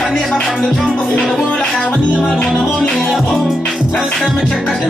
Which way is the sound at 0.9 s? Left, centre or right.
Left.